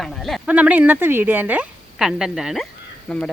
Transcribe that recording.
കാണാം അല്ലേ? അപ്പം നമ്മുടെ ഇന്നത്തെ വീഡിയോന്റെ കണ്ടന്റാണ് നമ്മുടെ.